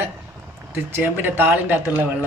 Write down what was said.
ഇത് ചേമ്പിന്റെ താളിന്റെ അകത്തുള്ള വെള്ളം.